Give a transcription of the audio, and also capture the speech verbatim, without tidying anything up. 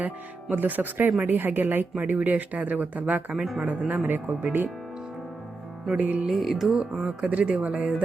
ಮೊದಲು ಸಬ್ಸ್ಕ್ರೈಬ್ ಮಾಡಿ, ಹಾಗೆ ಲೈಕ್ ಮಾಡಿ. ವಿಡಿಯೋ ಇಷ್ಟ ಆದರೆ ಗೊತ್ತಲ್ವಾ, ಕಮೆಂಟ್ ಮಾಡೋದನ್ನು ಮರೆಯೋಕೆ ಹೋಗಬೇಡಿ. ನೋಡಿ, ಇಲ್ಲಿ ಇದು ಕದ್ರಿ ದೇವಾಲಯದ.